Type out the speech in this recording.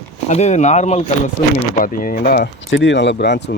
அதே நார்மல் கலர்ஸ்ன்னு நீங்கள் பார்த்தீங்கன்னா செடி நல்லா பிரான்ச்.